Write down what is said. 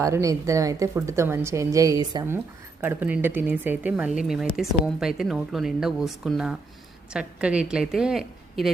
వారు నేను ఇద్దరం అయితే ఫుడ్తో మంచిగా ఎంజాయ్ చేసాము. కడుపు నిండా తినేసి అయితే మళ్ళీ మేమైతే సోంపు అయితే నోట్లో నిండా పోసుకున్నా చక్కగా. ఇట్లయితే.